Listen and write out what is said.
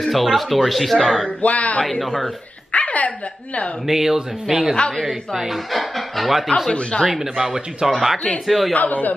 Told the story, she started biting on her I have no nails and fingers and everything. Like, well, I think she was dreaming about what you talking about. I can't tell y'all.